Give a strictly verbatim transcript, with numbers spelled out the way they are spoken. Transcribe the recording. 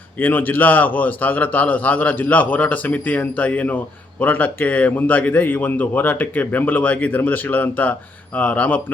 ಏನು ಜಿಲ್ಲಾ ಹೋ ಸಾಗರ ತಾಲ ಸಾಗರ ಜಿಲ್ಲಾ ಹೋರಾಟ ಸಮಿತಿ ಅಂತ ಏನು ಹೋರಾಟಕ್ಕೆ ಮುಂದಾಗಿದೆ. ಈ ಒಂದು ಹೋರಾಟಕ್ಕೆ ಬೆಂಬಲವಾಗಿ ಧರ್ಮದರ್ಶಿಗಳಾದಂಥ ರಾಮಪ್ಪನ.